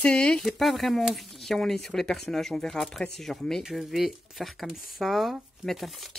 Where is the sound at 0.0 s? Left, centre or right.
Left.